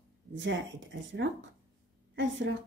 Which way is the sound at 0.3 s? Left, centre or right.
Right.